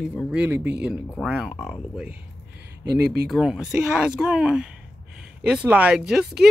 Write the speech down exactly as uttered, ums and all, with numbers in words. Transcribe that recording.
Even really be in the ground all the way. And it be growing. See how it's growing? It's like, just give.